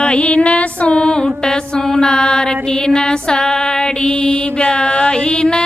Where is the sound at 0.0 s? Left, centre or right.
Left.